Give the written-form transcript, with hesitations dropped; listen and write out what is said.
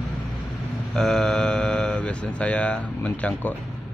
Biasanya saya mencangkok.